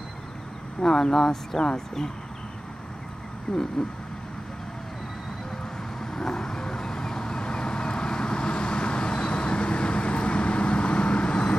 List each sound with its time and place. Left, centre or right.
0.8 s speech: centre
3.5 s a sound: centre
5.9 s vehicle: centre